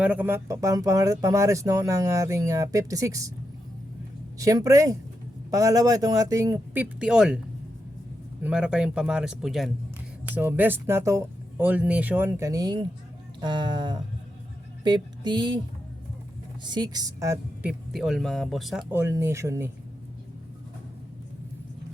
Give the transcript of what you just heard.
Meron ka pamares, no, ng ating 56. Siyempre, pangalawa itong ating 50 all. Meron kayong pamares po dyan. So best na to all nation kaning 56 at 50 all, mga boss, sa all nation ni.